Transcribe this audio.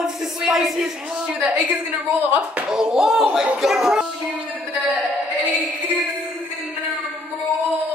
This is spicy as hell. Shoot, that egg is going to roll off. Oh my god. Shoot, that egg is going to roll.